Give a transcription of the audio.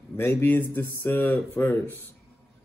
Maybe it's the sub first.